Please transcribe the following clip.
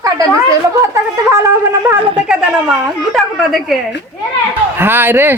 কাটা দিছে, এগুলো ভর্তা করতে ভালো হবে না, ভালো দেখে দেন আমার, গোটা গোটা দেখে। হায় রে।